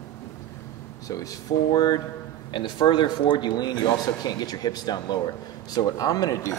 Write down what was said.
So he's forward, and the further forward you lean, you also can't get your hips down lower. So what I'm gonna do